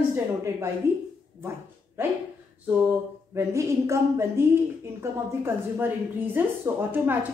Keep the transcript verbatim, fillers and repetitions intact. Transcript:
Is denoted by the Y, right? So when the income when the income of the consumer increases, so automatically.